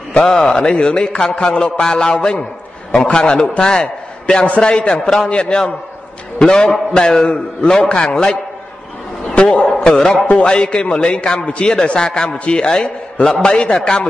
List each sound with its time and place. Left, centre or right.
0.2 s a man's voice: centre